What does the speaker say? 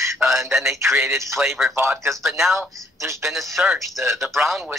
And then they created flavored vodkas. But now there's been a surge. The brown